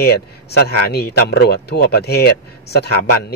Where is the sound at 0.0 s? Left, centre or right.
Left.